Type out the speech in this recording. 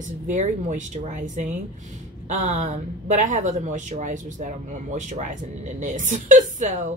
It's very moisturizing. But I have other moisturizers that are more moisturizing than this. So.